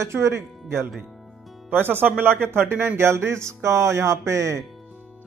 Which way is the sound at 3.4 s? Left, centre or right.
Right.